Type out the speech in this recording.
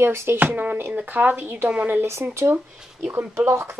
station on in the car that you don't want to listen to, you can block